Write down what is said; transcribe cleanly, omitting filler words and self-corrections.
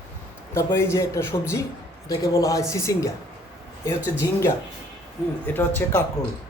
তারপরে এই যে একটা সবজি, এটাকে বলা হয় সিসিঙ্গা, এ হচ্ছে ঝিঙ্গা, এটা হচ্ছে কাঁকরোল।